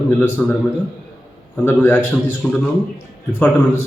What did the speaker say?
Millers అందరి మీద action తీసుకుంటున్నాము. Default millers.